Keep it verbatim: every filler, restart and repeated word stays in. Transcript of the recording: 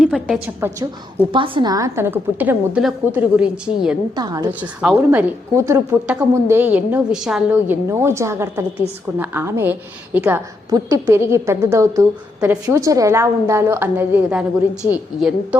బట్టే చెప్పొచ్చు ఉపాసన తనకు పుట్టిన ముద్దుల కూతురు గురించి ఎంత ఆలోచిస్తుంది. అవును మరి, కూతురు పుట్టక ముందే ఎన్నో విషయాల్లో ఎన్నో జాగ్రత్తలు తీసుకున్న ఆమె ఇక పుట్టి పెరిగి పెద్దదవుతూ తన ఫ్యూచర్ ఎలా ఉండాలో అన్నది దాని గురించి ఎంతో.